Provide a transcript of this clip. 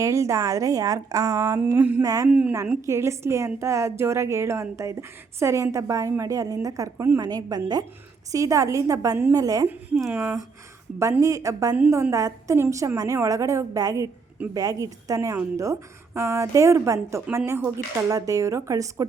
ಹೇಳ್ದ, ಆದರೆ ಯಾರು ಮ್ಯಾಮ್ ನನಗೆ ಕೇಳಿಸ್ಲಿ ಅಂತ ಜೋರಾಗಿ ಹೇಳು ಅಂತ ಇದ್ದ. ಸರಿ ಅಂತ ಬಾಯ್ ಮಾಡಿ ಅಲ್ಲಿಂದ ಕರ್ಕೊಂಡು ಮನೆಗೆ ಬಂದೆ. ಸೀದಾ ಅಲ್ಲಿಂದ ಬಂದಮೇಲೆ ಬಂದು ಒಂದು 10 ನಿಮಿಷ ಮನೆ ಒಳಗಡೆ ಹೋಗಿ ಬ್ಯಾಗ್ ಇಡ್ತಾನೆ ಅವನದು. ದೇವ್ರು ಬಂತು, ಮೊನ್ನೆ ಹೋಗಿತ್ತಲ್ಲ ದೇವರು. ಕಳಿಸ್ಕೊಟ್ಟು.